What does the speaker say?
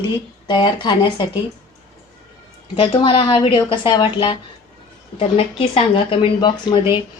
तयार खाण्यासाठी. तर तुम्हाला हा व्हिडिओ कसा वाटला तर नक्की सांगा कमेंट बॉक्समध्ये.